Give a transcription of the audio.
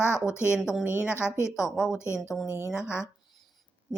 ว่าอุเทนตรงนี้นะคะ พี่ตอกว่าอุเทนตรงนี้นะคะ